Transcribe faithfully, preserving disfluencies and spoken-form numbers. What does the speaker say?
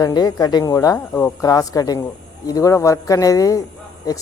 అండి కటింగ్ కూడా cross cutting. ఇది కూడా వర్క్ అనేది.